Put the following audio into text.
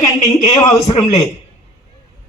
ఇంకేం అవసరం లేదు.